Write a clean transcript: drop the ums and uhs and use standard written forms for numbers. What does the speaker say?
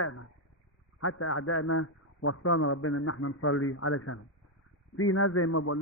حتى أعدائنا وصانا ربنا إن إحنا نصلي علشانهم. في ناس زي ما بقول.